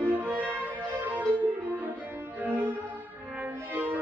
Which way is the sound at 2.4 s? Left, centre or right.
Right.